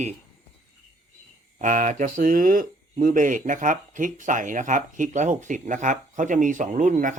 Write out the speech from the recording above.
จะซื้อมือเบรกนะครับคลิกใส่นะครับคลิก160นะครับเขาจะมี 2 รุ่นนะ